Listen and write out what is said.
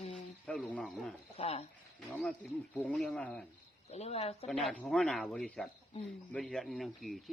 เท่าลูกน้องมา ค่ะ น้องมาเป็นฝูงเนี่ยมา ก็เลยว่า ขนาดหัวหน้าบริษัท อืม บริษัทนังกี่ที่